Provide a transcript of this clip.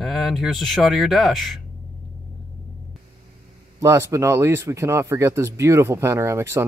And here's a shot of your dash. Last but not least, we cannot forget this beautiful panoramic sunroof.